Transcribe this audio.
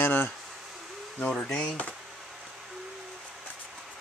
Notre Dame.